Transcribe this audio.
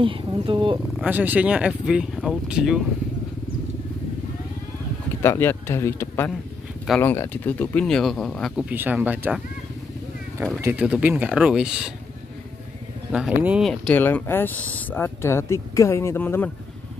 Untuk ACC-nya FW Audio. Kita lihat dari depan. Kalau nggak ditutupin ya aku bisa membaca. Kalau ditutupin nggak ruwis. Nah, ini DLMS ada 3 ini teman-teman.